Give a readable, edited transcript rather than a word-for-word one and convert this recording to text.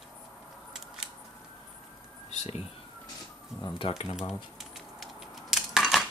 You see what I'm talking about?